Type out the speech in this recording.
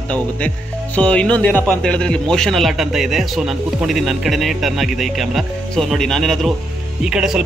ಹೋಗುತ್ತೆ. ಸೊ ಇನ್ನೊಂದು ಏನಪ್ಪ ಅಂತ ಹೇಳಿದ್ರೆ ಇಲ್ಲಿ ಮೋಷನ್ ಅಲರ್ಟ್ ಅಂತ ಇದೆ. ಸೊ ನಾನು ಕೂತ್ಕೊಂಡಿದ್ದೀನಿ, ನನ್ನ ಕಡೆನೇ ಟರ್ನ್ ಆಗಿದೆ ಈ ಕ್ಯಾಮ್ರಾ. ಸೊ ನೋಡಿ, ನಾನೇನಾದರೂ ಈ ಕಡೆ ಸ್ವಲ್ಪ.